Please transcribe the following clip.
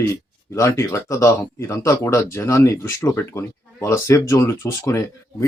ఇలాంటి రక్తదాహం ఇదంతా కూడా జనాన్ని దృష్టిలో పెట్టుకొని వాళ్ళ సేఫ్ జోన్లు చూసుకునే.